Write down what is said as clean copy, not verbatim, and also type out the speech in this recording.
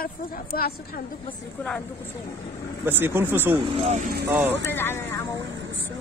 فوق على السطح عندكم، بس يكون عندكم سور. بس يكون في سور. وابعد عن العواميد والسلوك.